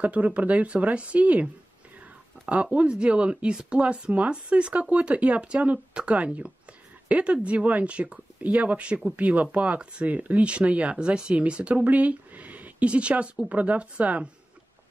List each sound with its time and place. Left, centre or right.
0.0 s speech: centre